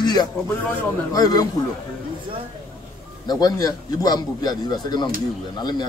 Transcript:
Ya nọ ebe m kwuru nekwe ya ibu a mbụ bịa dị ibe sị gị nọ nga iwu ya na alị m ya.